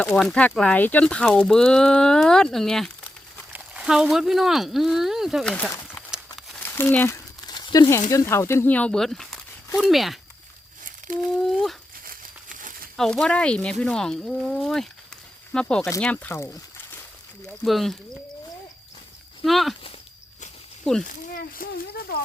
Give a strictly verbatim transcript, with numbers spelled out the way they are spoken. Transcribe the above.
อ่อนคักหลายจนเถ่าเบิดอย่างเนี้ย เถ่าเบิดพี่น้อง อืมเจ้าเอ๋จะ มึงเนี่ย จนแห้งจนเถ่าจนเหี่ยวเบิดพุ่นแม่ อู้ เอาบ่ได้แม่พี่น้อง โอ้ย มาพอกันย่ามเถ่า เบิง เนาะ พุ่น เนี่ยนี่จะดอก